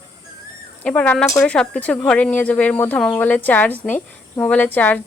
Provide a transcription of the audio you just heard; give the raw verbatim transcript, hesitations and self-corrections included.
এবার রান্না করে সব কিছু ঘরে নিয়ে যাবো। এর মধ্যে আমার মোবাইলে চার্জ নেই, মোবাইলে চার্জ।